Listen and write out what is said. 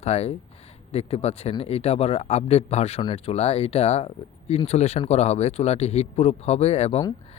দেখতে পাচ্ছেন এটা আবার আপডেট ভার্সনের চুলা। এটা ইনসুলেশন করা হবে, চুলাটি হিটপ্রুফ হবে এবং।